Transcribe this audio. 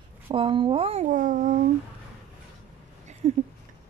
Wang, wang, wang.